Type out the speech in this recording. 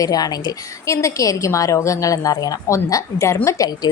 വരികയാണെങ്കിൽ എന്തൊക്കെയായിരിക്കും ആ രോഗങ്ങൾ എന്നറിയണം. ഒന്ന്, ഡെർമറ്റൈറ്റിസ്.